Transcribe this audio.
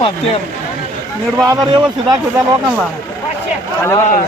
नीट बाजार व्यवस्थित दाखवता लोकांना.